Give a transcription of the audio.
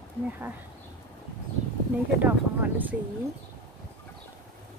นี่ค่ะ นี่คือดอกของหนอนฤาษี